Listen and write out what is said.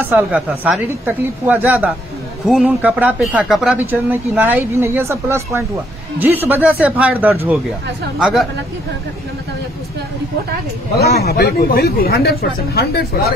साल का था, शारीरिक तकलीफ हुआ ज्यादा, खून उन कपड़ा पे था, कपड़ा भी चेंज नहीं की, नहाई भी नहीं, ये सब प्लस पॉइंट हुआ जिस वजह से एफआईआर दर्ज हो गया। अच्छा, अगर मतलब रिपोर्ट आ गई है? हाँ, बिल्कुल बिल्कुल, 100% 100%।